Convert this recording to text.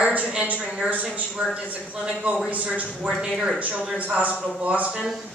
Prior to entering nursing, she worked as a clinical research coordinator at Children's Hospital Boston.